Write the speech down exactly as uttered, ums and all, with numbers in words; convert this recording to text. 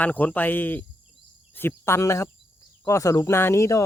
การขนไป สิบ ตันนะครับ ก็สรุปนานี้ก็